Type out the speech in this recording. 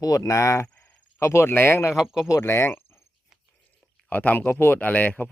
โพดนาข้าวโพดแล้งนะครับข้าวโพดแล้ง เขาทำข้าวโพดอะไรข้าว